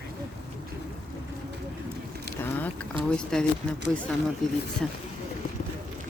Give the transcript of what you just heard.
Так, а ось навіть написано, дивіться.